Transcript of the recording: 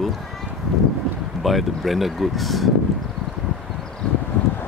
Buy the branded goods.